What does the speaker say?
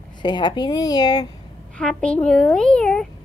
Say Happy New Year. Happy New Year.